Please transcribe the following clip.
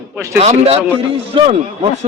আমরা 30 জন।